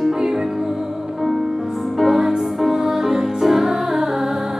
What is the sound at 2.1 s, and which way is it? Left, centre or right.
Music, centre.